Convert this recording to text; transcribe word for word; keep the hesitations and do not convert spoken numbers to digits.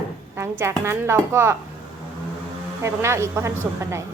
หลังจากนั้นเราก็ ใส่บักนาวอีกบ่ทันสมปานใด